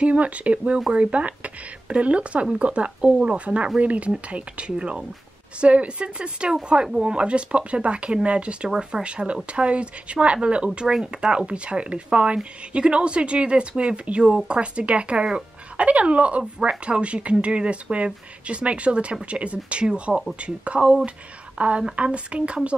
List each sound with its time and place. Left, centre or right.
0.0 s speech: right